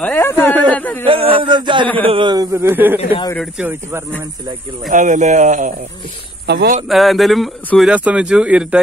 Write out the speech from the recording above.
അവരോട് ചോദിച്ചു പറഞ്ഞ് മനസ്സിലാക്കിയുള്ള. അതല്ലേ. അപ്പോ എന്തായാലും സൂര്യാസ്തമിച്ചു, ഇരുട്ടായി.